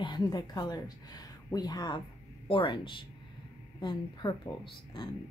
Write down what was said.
And the colors, we have orange and purples and